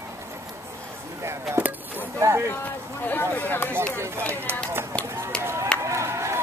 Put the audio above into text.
Down, guys.